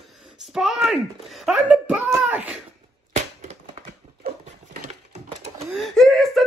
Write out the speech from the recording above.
Spine and the back. Here's the